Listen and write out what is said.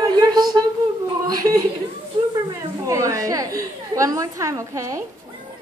You're Superboy. Superman boy. Okay, sure. One more time, okay?